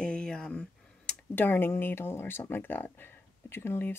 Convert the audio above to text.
a darning needle or something like that. But you're going to leave